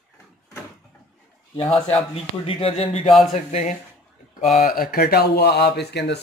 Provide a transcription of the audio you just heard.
यहाँ से आप लिक्विड डिटर्जेंट भी डाल सकते हैं, खटा हुआ आप इसके अंदर।